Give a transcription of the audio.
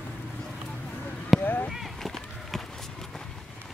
Yeah.